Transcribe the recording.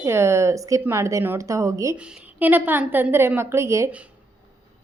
Skip ಮಾಡದೆ ನೋಡ್ತಾ ಹೋಗಿ. ಏನಪ್ಪ ಅಂತಂದರೆ ಮಕ್ಕಳಿಗೆ.